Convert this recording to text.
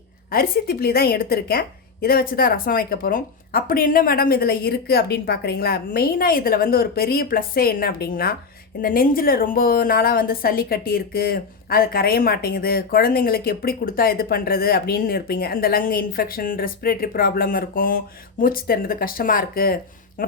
அரிசி திப்பிலி தான் எடுத்திருக்கேன். இதை வச்சு தான் ரசம் வைக்க போகிறோம். அப்படி என்ன மேடம் இதில் இருக்குது அப்படின்னு பார்க்குறீங்களா? மெயினாக இதில் வந்து ஒரு பெரிய ப்ளஸ்ஸே என்ன அப்படின்னா, இந்த நெஞ்சில் ரொம்ப நாளாக வந்து சளி கட்டி இருக்குது, அது கரைய மாட்டேங்குது, குழந்தைங்களுக்கு எப்படி கொடுத்தா இது பண்ணுறது அப்படின்னு இருப்பீங்க. அந்த lung infection, respiratory problem இருக்கும், மூச்சு திறந்தது கஷ்டமாக இருக்குது.